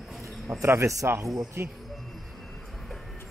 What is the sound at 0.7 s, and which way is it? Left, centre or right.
Speech, right.